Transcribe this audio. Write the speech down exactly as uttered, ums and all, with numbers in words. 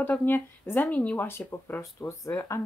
Prawdopodobnie zamieniła się po prostu z